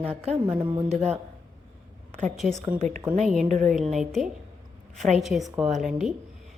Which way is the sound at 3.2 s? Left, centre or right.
Centre.